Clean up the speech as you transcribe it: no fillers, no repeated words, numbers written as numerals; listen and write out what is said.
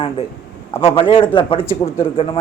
அப்போ பள்ளிக்கூடத்தில் படித்து கொடுத்துருக்கணுமா?